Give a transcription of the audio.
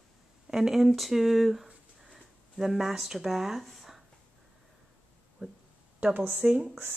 And into the master bath with double sinks.